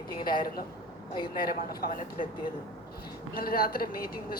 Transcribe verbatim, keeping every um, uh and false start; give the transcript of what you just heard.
മീറ്റിങ്ങിലായിരുന്നു. വൈകുന്നേരമാണ് ഭവനത്തിലെത്തിയത്. ഇന്നലെ രാത്രി മീറ്റിംഗ്.